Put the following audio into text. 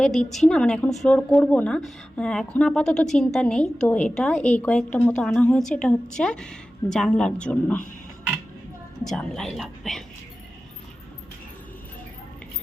দিচ্ছি না, মানে এখন ফ্লোর করব না, এখন আপাতত চিন্তা নেই। তো এটা এই কয়েকটা মতো আনা হয়েছে, এটা হচ্ছে জানলার জন্য, জানলায় লাগবে।